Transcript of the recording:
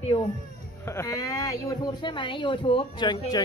W YouTube ใช่ไหม YouTube โอเค